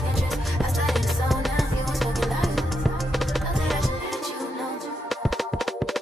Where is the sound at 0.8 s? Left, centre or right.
Centre.